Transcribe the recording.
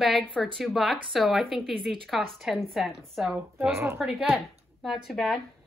Bag for $2. So I think these each cost 10 cents. So those were pretty good. Not too bad.